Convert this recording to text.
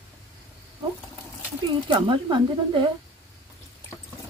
어? 이게 이렇게 안 맞으면 안 되는데.